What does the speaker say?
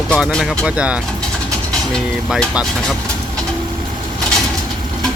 ปกรณ์นั้นนะครับก็จะ มีใบปัดนะครับ